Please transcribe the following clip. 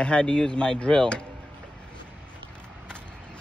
I had to use my drill.